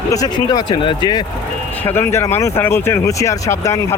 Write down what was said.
দর্শক শুনতে পাচ্ছেন যে সাধারণ যারা মানুষ তারা বলছেন হুঁশিয়ার সাবধান।